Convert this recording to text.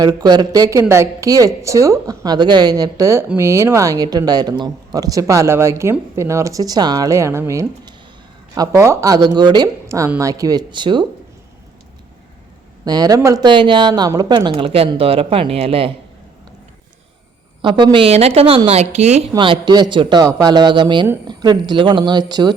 മെഴുക്കുവരട്ടിയൊക്കെ ഉണ്ടാക്കി വെച്ചു. അത് കഴിഞ്ഞിട്ട് മീൻ വാങ്ങിയിട്ടുണ്ടായിരുന്നു. കുറച്ച് പലവകയും പിന്നെ കുറച്ച് ചാളയാണ് മീൻ. അപ്പോൾ അതും കൂടി നന്നാക്കി വെച്ചു. നേരം വെളുത്ത് കഴിഞ്ഞാൽ നമ്മൾ പെണ്ണുങ്ങൾക്ക് എന്തോരം പണിയല്ലേ. അപ്പോൾ മീനൊക്കെ നന്നാക്കി മാറ്റി വെച്ചു കേട്ടോ. പലവക മീൻ ഫ്രിഡ്ജിൽ കൊണ്ടുവന്ന് വെച്ചു.